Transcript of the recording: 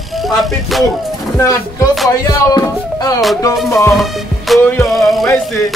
My people, na do for ya o, oh, do mọ, do yọ, wẹ sẹ.